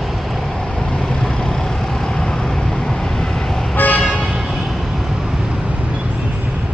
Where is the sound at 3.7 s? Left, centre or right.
Left.